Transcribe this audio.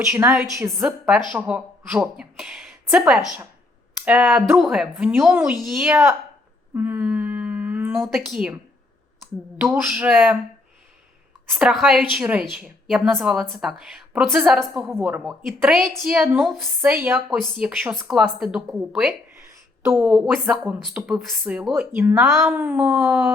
Починаючи з 1 жовтня. Це перше. Друге, в ньому є ну, такі дуже страхаючі речі, я б назвала це так. Про це зараз поговоримо. І третє, ну, все якось, якщо скласти докупи, то ось закон вступив в силу, і нам.